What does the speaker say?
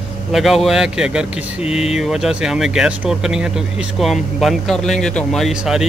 लगा हुआ है कि अगर किसी वजह से हमें गैस स्टोर करनी है तो इसको हम बंद कर लेंगे तो हमारी सारी।